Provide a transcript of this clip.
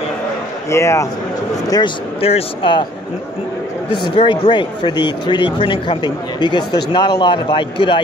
Yeah, this is very great for the 3D printing company because there's not a lot of good